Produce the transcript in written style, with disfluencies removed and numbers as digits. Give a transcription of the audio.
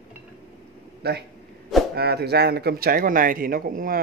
Đây, thực ra là cơm cháy con này thì nó cũng.